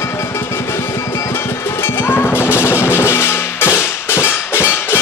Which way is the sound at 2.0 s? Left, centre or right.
Left.